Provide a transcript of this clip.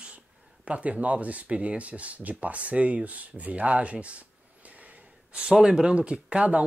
para ter novas experiências de passeios, viagens. Só lembrando que cada um